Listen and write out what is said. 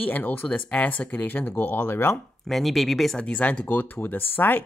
And also there's air circulation to go all around. Many baby beds are designed to go to the side.